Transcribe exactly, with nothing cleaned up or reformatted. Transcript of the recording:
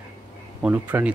অনুপ্রাণিত।